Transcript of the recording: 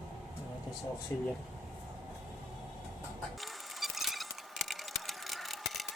Natin sa auxiliary.